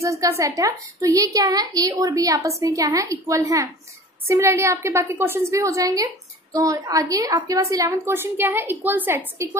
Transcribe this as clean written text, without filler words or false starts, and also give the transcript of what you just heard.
का सेट है, तो ये क्या है, ए और बी आपस में क्या है, इक्वल है। सिमिलरली आपके बाकी क्वेश्चंस भी हो जाएंगे। तो आगे आपके पास 11th question क्या है, equal sets.